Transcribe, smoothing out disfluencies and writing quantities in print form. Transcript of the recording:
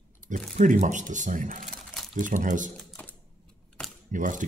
They're pretty much the same. This one has elastic.